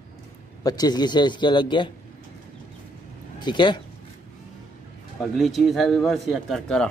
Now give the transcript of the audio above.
25 घिसे इसके लग गए, ठीक है। अगली चीज़ है व्यूअर्स ये करकरा।